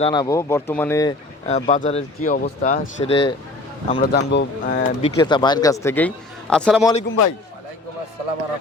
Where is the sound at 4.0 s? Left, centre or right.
Left.